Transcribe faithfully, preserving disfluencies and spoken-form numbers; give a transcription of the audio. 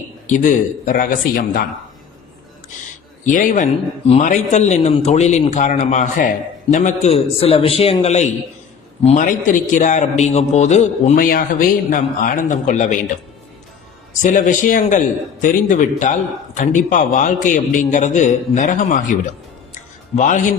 இது ரகசியம்தான். இறைவன் மறைத்தல் என்னும் தொழிலின் காரணமாக நமக்கு சில விஷயங்களை மறைத்திருக்கிறார். அப்படிங்கும் போது உண்மையாகவே நாம் ஆனந்தம் கொள்ள வேண்டும். சில விஷயங்கள் தெரிந்துவிட்டால் கண்டிப்பா வாழ்க்கை அப்படிங்கிறது நரகமாகிவிடும். வாழ்கின்ற.